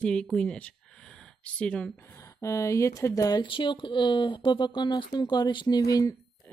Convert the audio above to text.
գույներ սիրուն։ Եթե դա էլ չի բավականացնում կարիչնևին։